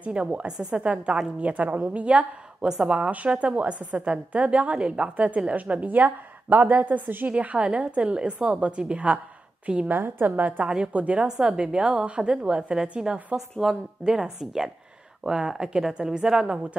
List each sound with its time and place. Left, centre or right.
0.1 s a woman's voice: right
7.2 s a woman's voice: right
9.8 s a woman's voice: right
11.4 s a woman's voice: right
13.6 s a woman's voice: centre